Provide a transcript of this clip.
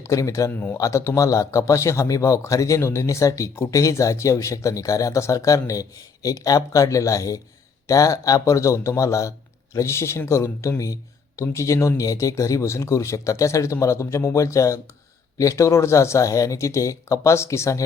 शेतकरी मित्रांनो, आता तुम्हाला कपाशी हमीभाव खरेदी नोंदणीसाठी कुठेही जायची आवश्यकता नाही, कारण आता सरकारने एक ॲप काढलेलं आहे. त्या ॲपवर जाऊन तुम्हाला रजिस्ट्रेशन करून तुम्ही तुमची जी नोंदणी आहे ते घरी बसून करू शकता. त्यासाठी तुम्हाला तुमच्या मोबाईलच्या प्लेस्टोरवर जायचं आहे आणि तिथे कपास किसान हे.